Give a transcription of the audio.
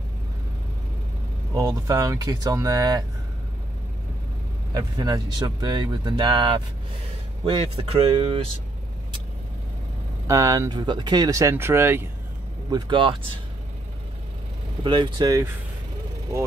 All the phone kit on there, everything as it should be, with the nav, with the cruise, and we've got the keyless entry, we've got the Bluetooth.